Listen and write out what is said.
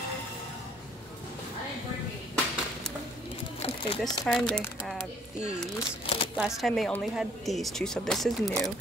Okay, this time they have these. Last time they only had these two, so this is new.